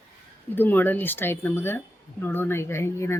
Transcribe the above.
ಇದು ಮಾಡಲ್ ಇಷ್ಟ ಆಯ್ತು ನಮಗೆ. ನೋಡೋಣ ಈಗ ಏನು.